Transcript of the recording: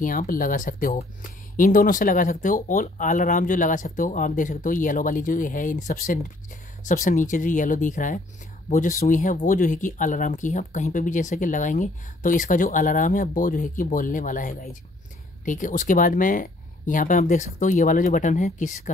आप लगा सकते हो, इन दोनों से लगा सकते हो। और अलार्म जो लगा सकते हो, आप देख सकते हो येलो वाली जो है, इन सबसे नीचे जो येलो दिख रहा है वो जो सुई है वो जो है कि अलार्म की है। आप कहीं पे भी जैसे कि लगाएंगे तो इसका जो अलार्म है वो जो है कि बोलने वाला है गाइज, ठीक है। उसके बाद में यहाँ पे आप देख सकते हो ये वाला जो बटन है किसका।